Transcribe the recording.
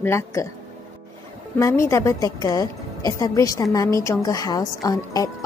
Melaka. Mamee Double Decker established the Mamee Jonker House on 8